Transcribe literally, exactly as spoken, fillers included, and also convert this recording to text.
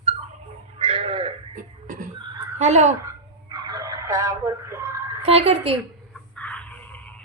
Hello. हा, बोल की. काय करते?